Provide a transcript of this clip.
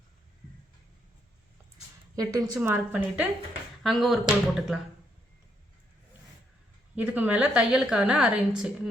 8 inch mark பண்ணிவிட்டு அங்கே ஒரு கோடு போட்டுக்கலாம். இதுக்கு மேலே தையலுக்கான 1/2 இன்ச்சு.